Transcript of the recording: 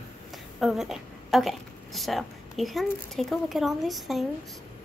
Over there. Okay, so you can take a look at all these things.